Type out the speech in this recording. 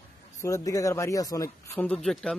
সুরের দিকে বাড়ি আছে, অনেক সৌন্দর্য একটা।